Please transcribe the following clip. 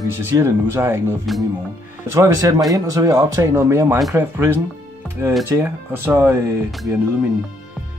Hvis jeg siger det nu, så har jeg ikke noget at filme i morgen. Jeg tror, jeg vil sætte mig ind, og så vil jeg optage noget mere Minecraft Prison til jer. Og så vil jeg nyde min.